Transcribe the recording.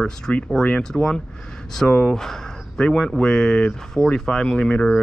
Street oriented one. So they went with 45 millimeter.